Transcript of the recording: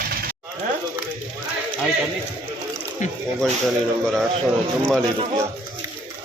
39 number, 844 રૂપિયા.